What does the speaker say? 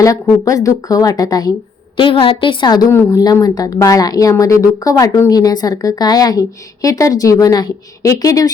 मला खूपच दुःख वाटत आहे. तेव्हा ते साधू मोहनला म्हणतात, बाळा, यामध्ये दुःख वाटून घेण्यासारखं काय आहे? हे तर जीवन आहे. एके दिवशी.